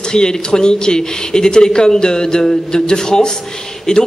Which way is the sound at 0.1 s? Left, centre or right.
Left.